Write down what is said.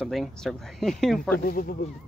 Something. Start playing Fortnite.